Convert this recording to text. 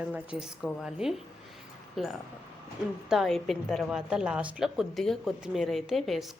చేసుకోవాలి. ఇంత అయిపోయిన తర్వాత లాస్ట్లో కొద్దిగా కొత్తిమీర అయితే వేసుకోవాలి.